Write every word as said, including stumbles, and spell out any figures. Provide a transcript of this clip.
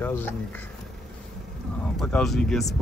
Bagażnik. No, bagażnik jest.